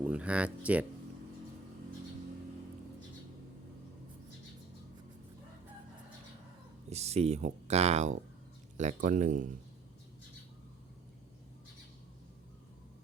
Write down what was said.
057 469 และก็ 1